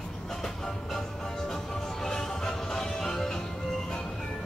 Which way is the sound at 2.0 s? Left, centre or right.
Centre.